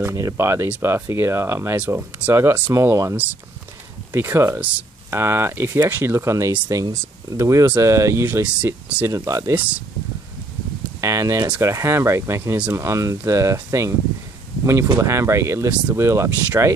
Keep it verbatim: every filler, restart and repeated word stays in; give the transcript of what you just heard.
Really need to buy these, but I figured uh, I may as well. So I got smaller ones because uh, if you actually look on these things, the wheels are usually sit, seated like this, and then it's got a handbrake mechanism on the thing. When you pull the handbrake, it lifts the wheel up straight.